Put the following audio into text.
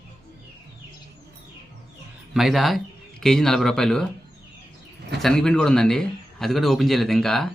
మైదా KG 40 రూపాయలు. శనగపిండి కూడా ఉందండి, అది కూడా ఓపెన్ చేయలేదు ఇంకా.